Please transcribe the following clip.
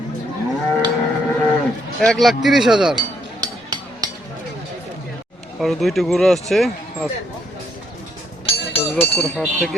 1,30,000। আর দুইটি গরু আসছে হজরতপুর হাট থেকে।